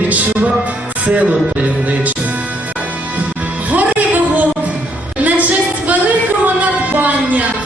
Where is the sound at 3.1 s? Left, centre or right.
Right.